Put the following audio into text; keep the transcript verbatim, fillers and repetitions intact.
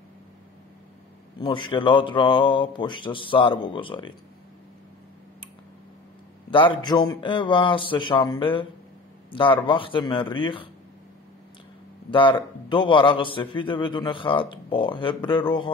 مشکلات را پشت سر بگذارید. در جمعه و سه‌شنبه در وقت مریخ در دو ورق سفید بدون خط با حبر.